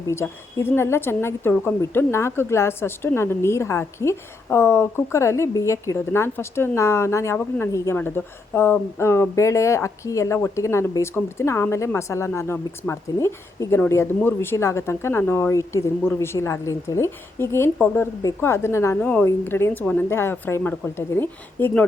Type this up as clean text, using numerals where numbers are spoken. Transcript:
ಬೀಜ ಇದನ್ನೆಲ್ಲ ಚೆನ್ನಾಗಿ ತೊಳ್ಕೊಂಬಿಟ್ಟು 4 ಗ್ಲಾಸಷ್ಟು ನಾನು ನೀರು ಹಾಕಿ ಕುಕ್ಕರಲ್ಲಿ ಬೇಯೋಕ್ಕಿಡೋದು. ನಾನು ಫಸ್ಟು ನಾನು ಯಾವಾಗಲೂ ನಾನು ಹೀಗೆ ಮಾಡೋದು. ಬೇಳೆ, ಅಕ್ಕಿ ಎಲ್ಲ ಒಟ್ಟಿಗೆ ನಾನು ಬೇಯಿಸ್ಕೊಂಡ್ಬಿಡ್ತೀನಿ. ಆಮೇಲೆ ಮಸಾಲ ನಾನು ಮಿಕ್ಸ್ ಮಾಡ್ತೀನಿ. ಈಗ ನೋಡಿ, ಅದು 3 ವಿಶಿಲ್ ಆಗೋ ತನಕ ನಾನು ಇಟ್ಟಿದ್ದೀನಿ, 3 ವಿಶಿಲ್ ಆಗಲಿ ಅಂತೇಳಿ. ಈಗ ಏನು ಪೌಡರ್ಗೆ ಬೇಕೋ ಅದನ್ನು ನಾನು ಇಂಗ್ರೀಡಿಯೆಂಟ್ಸ್ ಒಂದೊಂದೇ ಫ್ರೈ ಮಾಡ್ಕೊಳ್ತಾ ಇದ್ದೀನಿ. ಈಗ ನೋಡಿ.